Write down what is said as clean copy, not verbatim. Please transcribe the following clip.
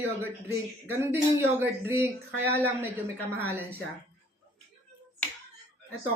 Yogurt drink. Ganon din yung yogurt drink. Kaya lang medyo may kamahalan siya. Ito,